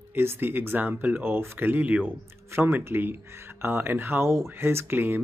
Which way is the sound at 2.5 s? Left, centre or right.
Right.